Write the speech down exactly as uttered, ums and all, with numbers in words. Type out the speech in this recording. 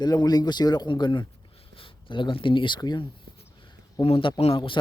Dalawang linggo siguro akong ganun. Talagang tiniis ko yun. Pumunta pa nga ako sa